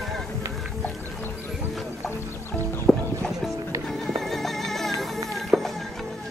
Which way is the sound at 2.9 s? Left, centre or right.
Left.